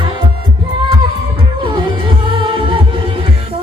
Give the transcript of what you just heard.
แพ้ผู้ชาย